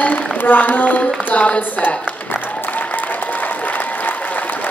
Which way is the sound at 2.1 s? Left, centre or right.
Left.